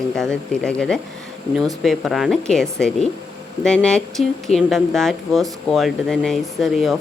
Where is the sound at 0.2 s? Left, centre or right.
Centre.